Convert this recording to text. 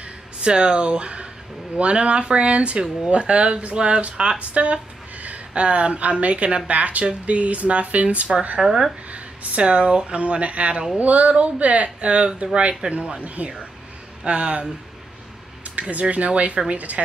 So one of my friends who loves, loves hot stuff, I'm making a batch of these muffins for her. So I'm going to add a little bit of the ripened one here, because there's no way for me to test.